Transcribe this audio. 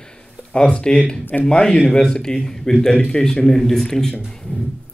our state, and my university with dedication and distinction.